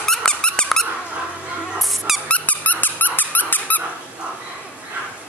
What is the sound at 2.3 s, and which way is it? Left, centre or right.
Squeak, left.